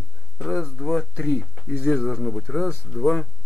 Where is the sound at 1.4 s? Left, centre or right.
Centre.